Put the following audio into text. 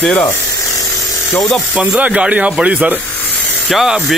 13, 14, 15 गाड़ी यहाँ पड़ी सर। क्या?